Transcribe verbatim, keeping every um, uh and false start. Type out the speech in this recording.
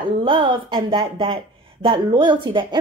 Love and that, that, that loyalty, that